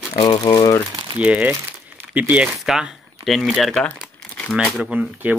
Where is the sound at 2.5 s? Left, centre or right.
Centre.